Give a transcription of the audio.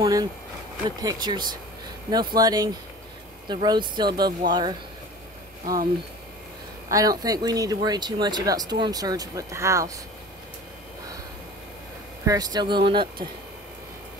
Morning with pictures. No flooding. The road's still above water. I don't think we need to worry too much about storm surge with the house. Prayer's still going up to